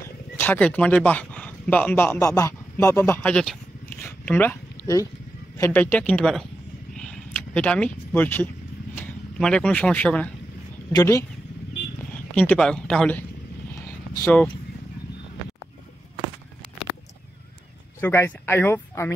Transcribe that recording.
থাকে তোমাদের বা বা বা বা বা বা বা বাজেট, তোমরা এই হেডবাইকটা কিনতে পারো, এটা আমি বলছি, তোমাদের কোনো সমস্যা হবে না যদি কিনতে পারো তাহলে। So guys, I hope আমি।